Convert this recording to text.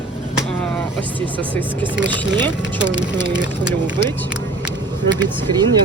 Ось ці сосиски смачні, чоловік мій їх любить. Робіть скрін, я